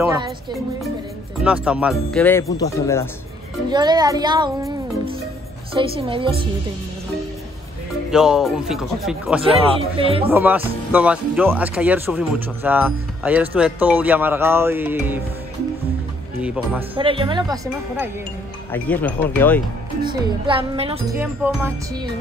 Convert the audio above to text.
Bueno, Ya, es que es muy diferente. No ha estado mal. ¿Qué puntuación le das? Yo le daría un 6,5, 7, en verdad. Yo un 5,5, o sea, ¿Qué dices? No más, no más. Yo es que ayer sufrí mucho, o sea, ayer estuve todo el día amargado y poco más. Pero yo me lo pasé mejor ayer. Ayer mejor que hoy. Sí, en plan, menos tiempo, más chill.